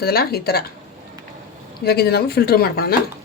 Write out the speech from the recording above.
ಈ ಥರ. ಇವಾಗ ಇದು ನಾವು ಫಿಲ್ಟ್ರ್ ಮಾಡ್ಕೊಳೋಣ.